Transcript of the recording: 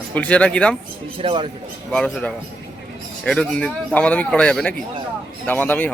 ফুলশিয়াটা কী দাম? ফুলশিরা 1200 টাকা। 1200 টাকা। একটু দামাদামি করা যাবে নাকি? দামাদামি।